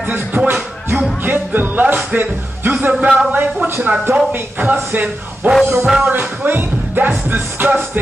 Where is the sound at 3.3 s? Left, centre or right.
Right.